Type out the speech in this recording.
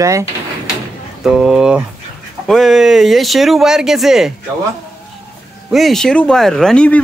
है तो ओए ये शेरू बाहर कैसे? क्या हुआ? ओए शेरू बाहर, रानी भी।